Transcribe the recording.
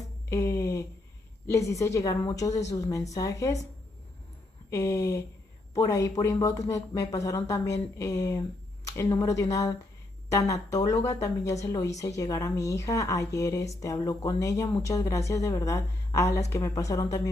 Les hice llegar muchos de sus mensajes. Por ahí por inbox me pasaron también el número de una tanatóloga, también ya se lo hice llegar a mi hija. Ayer habló con ella. Muchas gracias de verdad a las que me pasaron también.